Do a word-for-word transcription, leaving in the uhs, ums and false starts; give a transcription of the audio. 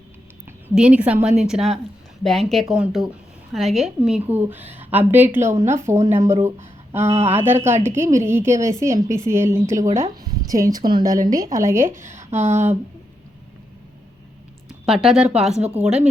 దీనికి సంబంధించిన bank account, అలాగే మీకు అప్డేట్లో ఉన్న ఫోన్ నెంబరు, ఆధార్ కార్డుకి మీరు ఈకేవైసీ, ఎంపీసీఏ లింకులు కూడా చేయించుకుని ఉండాలండి. అలాగే పట్టాదారు పాస్బుక్ కూడా. మీ.